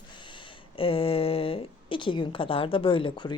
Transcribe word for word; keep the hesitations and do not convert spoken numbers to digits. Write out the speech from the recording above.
Ee, iki gün kadar da böyle kuruyor.